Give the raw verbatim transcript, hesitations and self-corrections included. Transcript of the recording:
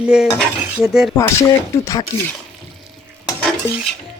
এদের পাশে একটু থাকি।